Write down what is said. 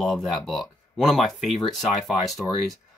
Love that book. One of my favorite sci-fi stories.